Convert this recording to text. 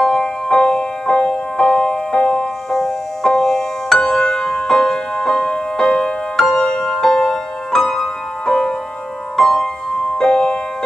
(no speech)